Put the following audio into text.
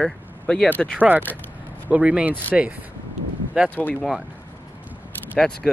But yet the truck will remain safe. That's what we want. That's good.